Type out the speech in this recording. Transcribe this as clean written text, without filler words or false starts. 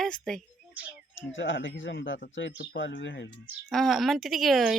असतंय? झालं की समजा आता चैत पालवी आहे. हा, म्हणते ती की.